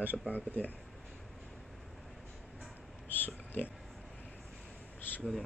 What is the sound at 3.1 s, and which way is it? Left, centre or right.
Oink, left.